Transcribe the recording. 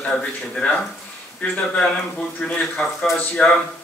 Təbrik edirəm. Bir də mənim bu Güney Kafkasiya.